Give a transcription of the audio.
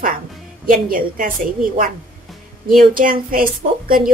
Phạm danh dự ca sĩ Vy Oanh. Nhiều trang Facebook, kênh.